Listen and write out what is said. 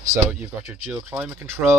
So you've got your dual climate control.